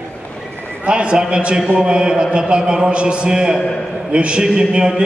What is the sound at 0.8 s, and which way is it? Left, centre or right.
A man's voice, right.